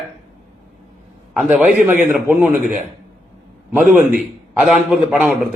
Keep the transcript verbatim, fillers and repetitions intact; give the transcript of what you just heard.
அந்த வைஜி மகேந்திர பொண்ணு ஒண்ணுக்குது, மதுவந்தி, அதை அனுப்புறது பணம் ஓட்டுறதுக்கு.